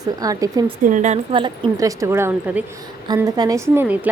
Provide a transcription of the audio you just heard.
ఆ టిఫిన్స్ తినడానికి వాళ్ళకి ఇంట్రెస్ట్ కూడా ఉంటుంది. అందుకనేసి నేను ఇట్లా.